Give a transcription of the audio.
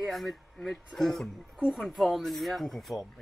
Eher mit Kuchen. Kuchenformen, ja. Kuchenform.